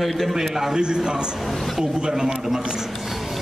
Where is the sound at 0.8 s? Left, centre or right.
Right.